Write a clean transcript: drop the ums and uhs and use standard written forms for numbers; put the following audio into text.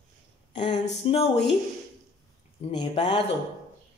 And snowy, nevado.